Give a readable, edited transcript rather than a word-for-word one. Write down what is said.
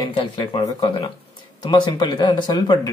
ಏನು ಕ್ಯಾಲ್ಕುಲೇಟ್ ಮಾಡಬೇಕು ಅದನ್ನ. ತುಂಬಾ ಸಿಂಪಲ್ ಇದೆ, ಅಂದ್ರೆ ಸ್ವಲ್ಪ.